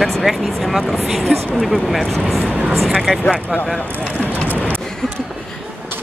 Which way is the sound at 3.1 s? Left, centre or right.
Centre.